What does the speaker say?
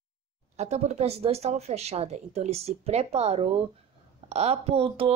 A tampa do PS2 estava fechada, então ele se preparou, apontou.